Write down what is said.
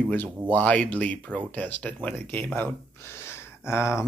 Was widely protested when it came out.